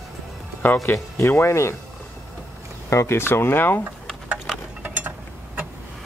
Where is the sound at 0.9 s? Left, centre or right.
Left.